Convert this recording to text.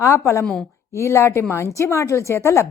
ఆ ఫలము ఈలాంటి మంచి మాటల చేత.